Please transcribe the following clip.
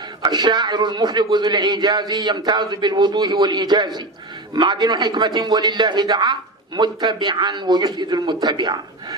الشاعر المفلق ذو الإيجاز يمتاز بالوضوح والإيجاز، معدن حكمة ولله دعا متبعا ويسعد المتبع.